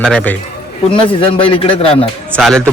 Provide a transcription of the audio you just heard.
आहे बैल? पूर्ण सीझन बैल इकडेच राहणार. चालेल.